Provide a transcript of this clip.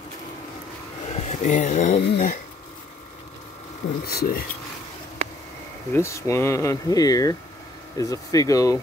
And let's see. This one here is a Figo